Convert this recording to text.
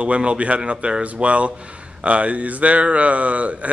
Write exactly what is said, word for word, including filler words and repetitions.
The women will be heading up there as well. Uh, is there uh,